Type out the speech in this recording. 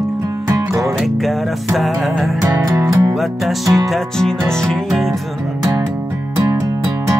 これからさ、私たちのシーズン。